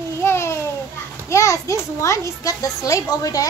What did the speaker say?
Yay! Yes, this one is got the slave over there.